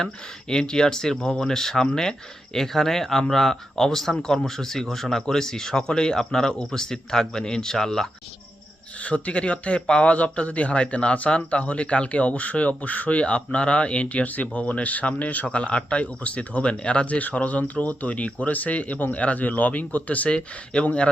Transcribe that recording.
এনটিআরসির ভবনের সামনে এখানে আমরা অবস্থান কর্মসূচি ঘোষণা করেছি। সকলেই আপনারা উপস্থিত থাকবেন ইনশাআল্লাহ। সত্যিকারী অর্থে পাওয়া জবটা যদি হারাইতে না চান, তাহলে কালকে অবশ্যই অবশ্যই আপনারা এনটিআরসি ভবনের সামনে সকাল 8টায় উপস্থিত হবেন। এরা যে ষড়যন্ত্র তৈরি করেছে এবং এরা যে লবিং করতেছে এবং এরা